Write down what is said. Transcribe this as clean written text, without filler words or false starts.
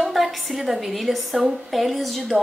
Da axila e da virilha são peles de